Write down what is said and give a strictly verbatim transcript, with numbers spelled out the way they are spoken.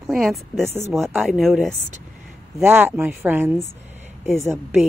Plants, this is what I noticed. That, my friends, is a baby.